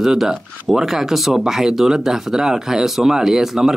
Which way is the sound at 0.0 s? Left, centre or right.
Centre.